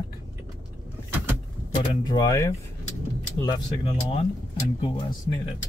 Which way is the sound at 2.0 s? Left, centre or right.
Centre.